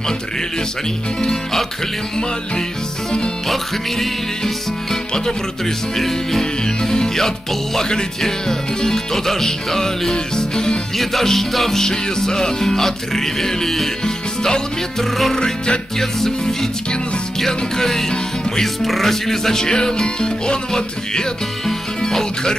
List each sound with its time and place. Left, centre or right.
1.2 s music: centre
3.4 s music: centre
5.9 s music: centre
11.0 s music: centre
15.0 s music: centre
15.3 s music: centre
16.0 s music: centre
22.0 s speech: centre